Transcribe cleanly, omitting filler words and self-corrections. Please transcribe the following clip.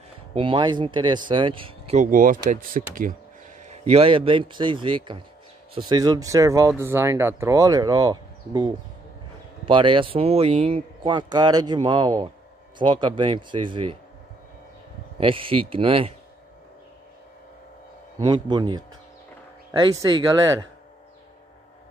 O mais interessante que eu gosto é disso aqui, ó. E olha bem pra vocês verem, cara. Se vocês observar o design da troller, ó, parece um olhinho com a cara de mal, ó. Foca bem pra vocês verem. É chique, não é? Muito bonito. É isso aí, galera.